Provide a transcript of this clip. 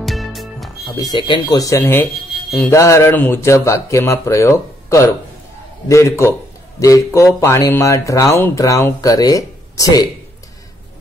अभी second question है, ઉદાહરણ મુજબ વાક્યમાં પ્રયોગ કરો. દેડકો. દેડકો પાણીમાં ડ્રાઉ ડ્રાઉ કરે છે.